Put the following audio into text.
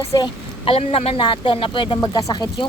Kasi alam naman natin na pwede magkasakit yung